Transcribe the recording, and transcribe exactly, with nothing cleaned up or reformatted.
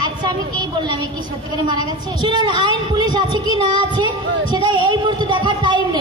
আচ্ছা, আমি কি বললাম, এ কি সত্যিকারে মারা গেছে? শুনুন, আইন পুলিশ আছে কি না আছে সেটা এই মুহূর্তে দেখার টাইম নেই।